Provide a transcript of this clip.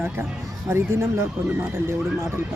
మరి ఈ దినంలో కొన్ని మాటలు దేవుడు మాటలు.